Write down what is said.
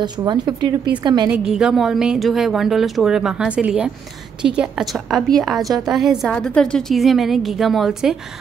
Just 150 rupees का मैंने giga mall में जो है $1 स्टोर है वहाँ से लिया है, ठीक है। अच्छा, अब ये आ जाता है, ज़्यादातर जो चीज़ें मैंने गीगा मॉल से